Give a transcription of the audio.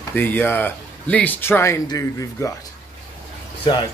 The least trained dude we've got. So.